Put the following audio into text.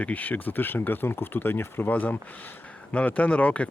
Jakichś egzotycznych gatunków tutaj nie wprowadzam. No ale ten rok, jak